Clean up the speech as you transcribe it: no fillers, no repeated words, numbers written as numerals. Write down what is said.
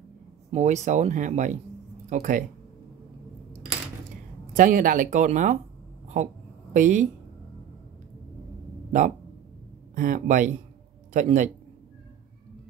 1053។ OK អញ្ចឹងយើងដាក់លេខកូដមក62 10 53 ចុច next។